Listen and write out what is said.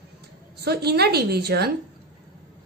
So in a division,